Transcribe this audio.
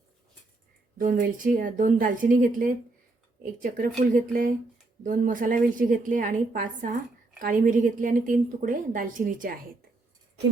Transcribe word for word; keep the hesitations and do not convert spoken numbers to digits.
दोन वेलची, दोन दालचिनी घेतले, एक चक्रफूल घेतले, दोन मसाला वेलची घेतले आणि पाच सहा काळी मिरी घेतली आणि तीन तुकडे दालचिनीचे आहेत.